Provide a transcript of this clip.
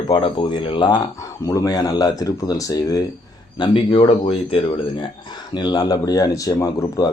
பாடப்பகுதியிலெல்லாம் முழுமையாக நல்லா திருப்புதல் செய்து நம்பிக்கையோடு போய் தேர்வு எழுதுங்க. நல்லபடியாக நிச்சயமாக குரூப் 2.